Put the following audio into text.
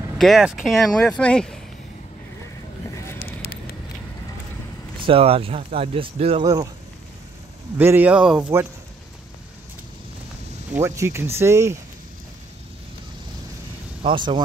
Gas can with me. So I just do a little video of what you can see. Also